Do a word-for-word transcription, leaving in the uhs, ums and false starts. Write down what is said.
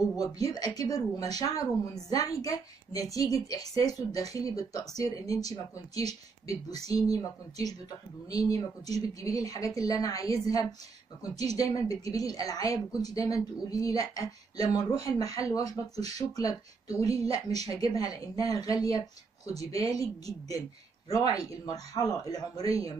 هو بيبقى كبر ومشاعره منزعجه نتيجة إحساسه الداخلي بالتقصير، ان انت ما كنتيش بتبوسيني، ما كنتيش بتحضنيني، ما كنتيش بتجيبي لي الحاجات اللي أنا عايزها، ما كنتيش دايما بتجيبي لي الالعاب، وكنتي دايما تقولي لي لا لما نروح المحل واشبط في الشوكولاتة تقولي لي لا مش هجيبها لأنها غالية. خدي بالك جدا، راعي المرحلة العمرية.